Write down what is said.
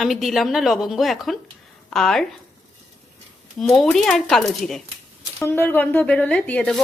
আমি দিলাম না লবঙ্গ এখন। আর মৌরি আর কালো জিরে। সুন্দর গন্ধ বেরোলে দিয়ে দেবো।